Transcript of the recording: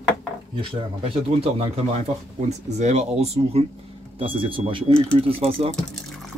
Hier stellen wir einfach einen Becher drunter und dann können wir einfach uns selber aussuchen. Das ist jetzt zum Beispiel ungekühltes Wasser.